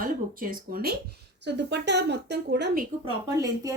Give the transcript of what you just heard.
వాళ్ళు బుక్ చేసుకోండి. సో దుపట్టా మొత్తం కూడా మీకు ప్రాపర్ లెంత్.